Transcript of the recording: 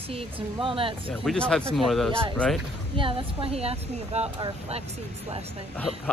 Seeds and walnuts. Yeah, we just had some more of those, right? Yeah, that's why he asked me about our flax seeds last night.